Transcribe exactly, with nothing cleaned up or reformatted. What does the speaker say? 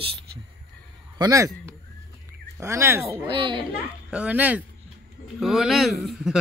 Jonás. Jonás. Jonás. Jonás.